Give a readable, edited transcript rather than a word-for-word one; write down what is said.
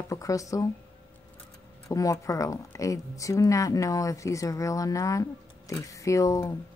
Of crystal, but more pearl. I do not know if these are real or not. They feel